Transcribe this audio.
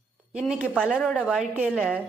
இன்னைக்கு பலரோட வாழ்க்கையில